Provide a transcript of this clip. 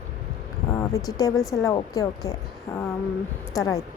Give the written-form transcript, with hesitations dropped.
Vegetables ಎಲ್ಲ okay okay ಥರ ಇತ್ತು.